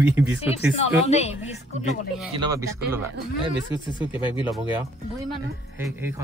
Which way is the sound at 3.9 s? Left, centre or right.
Centre.